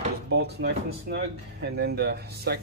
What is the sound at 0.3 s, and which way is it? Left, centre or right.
Speech, right.